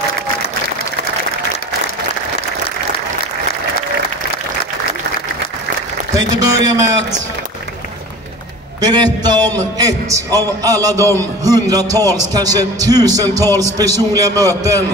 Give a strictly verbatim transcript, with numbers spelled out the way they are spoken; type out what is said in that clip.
Tänkte börja med att berätta om ett av alla de hundratals, kanske tusentals personliga möten.